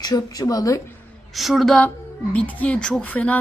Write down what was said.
Çöpçü balık. Şurada bitkiye çok fena.